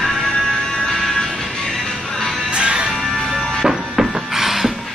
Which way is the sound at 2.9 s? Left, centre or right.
Centre.